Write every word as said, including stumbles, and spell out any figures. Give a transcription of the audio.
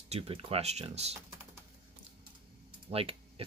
Stupid questions. Like, if